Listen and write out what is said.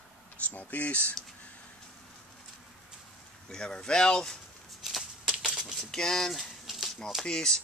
Small piece. We have our valve. Once again, small piece.